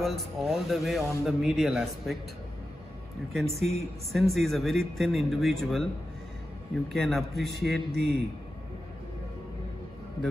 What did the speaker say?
All the way on the medial aspect. You can see, since he is a very thin individual, you can appreciate the